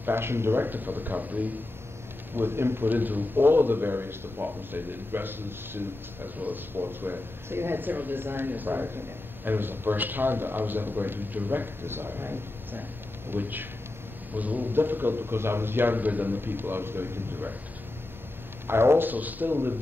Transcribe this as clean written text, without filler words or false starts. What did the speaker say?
Fashion director for the company with input into all of the various departments they did, dresses, suits, as well as sportswear. So you had several designers working there. And it was the first time that I was ever going to direct design, Right, exactly. which was a little difficult because I was younger than the people I was going to direct. I also still lived